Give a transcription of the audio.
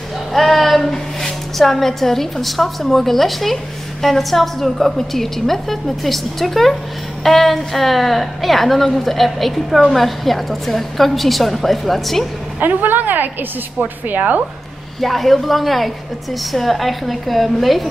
Samen met Rien van der Schaft en Morgan Leslie. En datzelfde doe ik ook met TRT Method, met Tristan Tucker. En dan ook nog de app EquiPro, maar ja, dat kan ik misschien zo nog wel even laten zien. En hoe belangrijk is de sport voor jou? Ja, heel belangrijk. Het is eigenlijk mijn leven.